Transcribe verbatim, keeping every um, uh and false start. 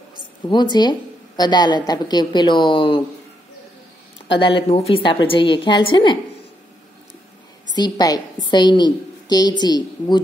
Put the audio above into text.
શું છે? અદાલત. આપણે કે પેલો અદાલતની ઓફિસ આપણે જઈએ, ખ્યાલ છે ને? સિપાઈ, સૈનિક, કેચી.